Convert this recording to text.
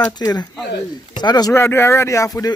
So I just ready off with the.